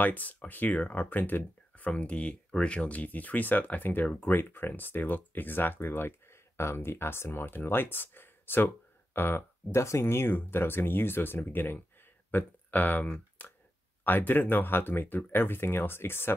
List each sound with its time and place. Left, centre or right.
0.0 s speech: left
2.0 s speech: left
6.5 s speech: left
9.8 s speech: left
13.4 s a sound: left
14.0 s speech: left